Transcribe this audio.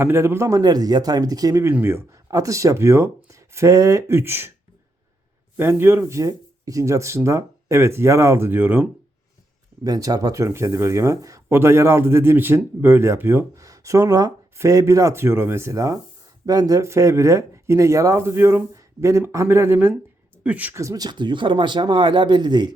Amirali buldu ama nerede? Yatay mı dikey mi bilmiyor. Atış yapıyor. F3. Ben diyorum ki ikinci atışında evet yara aldı diyorum. Ben çarpı atıyorum kendi bölgeme. O da yara aldı dediğim için böyle yapıyor. Sonra F1'e atıyor o mesela. Ben de F1'e yine yara aldı diyorum. Benim amiralimin 3 kısmı çıktı. Yukarı mı aşağı mı hala belli değil.